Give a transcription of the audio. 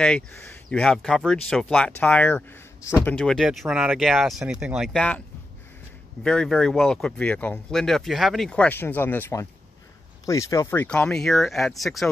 You have coverage, so flat tire, slip into a ditch, run out of gas, anything like that. Very, very well-equipped vehicle. Linda, if you have any questions on this one, please feel free. Call me here at 602.